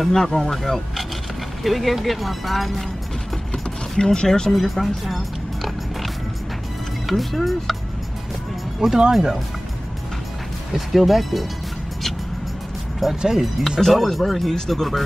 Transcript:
It's not going to work out. Can we get my fries now? You want to share some of your fries? No. Are you serious? Yeah. Where'd the line go? It's still back there. Try to tell you. You just It's always Burger King. You still go to Burger